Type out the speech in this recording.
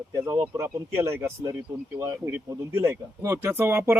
त्याचा वापर आपण केलाय का स्लरीतून किंवा ड्रीपमधून दिलाय का? हो, त्याचा वापर.